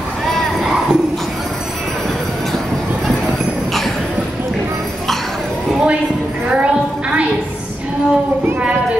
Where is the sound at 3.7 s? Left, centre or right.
Centre.